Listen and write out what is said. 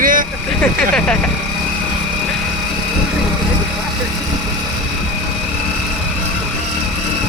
રે.